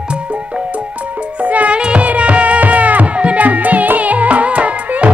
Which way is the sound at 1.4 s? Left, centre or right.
Right.